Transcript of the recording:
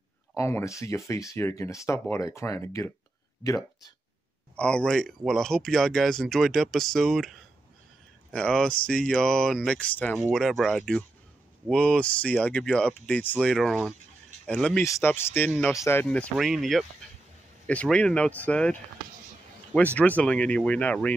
I don't want to see your face here again. And stop all that crying and get up. Get up. All right. Well, I hope y'all guys enjoyed the episode. And I'll see y'all next time, whatever I do. We'll see. I'll give y'all updates later on. And let me stop standing outside in this rain. Yep. It's raining outside. Well, it's drizzling anyway, not raining.